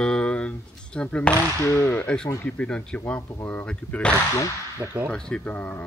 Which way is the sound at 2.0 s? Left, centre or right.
Centre.